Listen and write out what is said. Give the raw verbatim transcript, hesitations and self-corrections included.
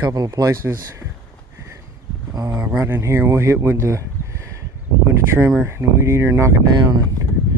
Couple of places uh, right in here. We'll hit with the with the trimmer and the weed eater and knock it down and.